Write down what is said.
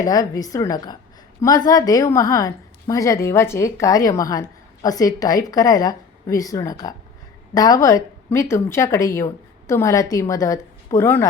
विसरू नका. माझा देव महान, माझ्या देवाचे कार्य महान असे टाईप करायला विसरू नका. धावत मी तुमच्याकडे येऊन तुम्हाला ती मदत पुरवणार.